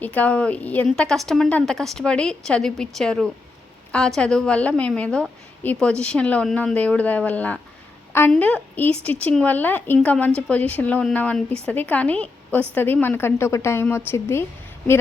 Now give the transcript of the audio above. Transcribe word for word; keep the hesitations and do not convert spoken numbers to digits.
ఇక ఎంత కష్టమంటే అంత కష్టపడి చదివిపించారు. ఆ చదువు వల్ల మేమేదో ఈ పొజిషన్లో ఉన్నాం దేవుడి దయ వల్ల. అండ్ ఈ స్టిచ్చింగ్ వల్ల ఇంకా మంచి పొజిషన్లో ఉన్నాం అనిపిస్తుంది. కానీ వస్తుంది, మనకంటూ ఒక టైం వచ్చిద్ది. మీరు.